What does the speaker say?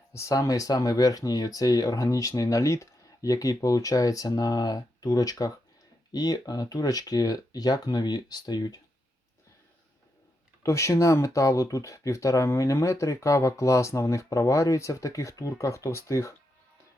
Самий-самий верхній цей органічний наліт, який виходить на турочках. І турочки як нові стають. Товщина металу тут 1,5 мм, кава класно в них проварюється в таких турках товстих.